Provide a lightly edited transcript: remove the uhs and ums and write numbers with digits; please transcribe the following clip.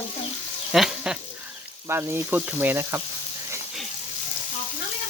บ้านนี้พูดเขมรนะครับ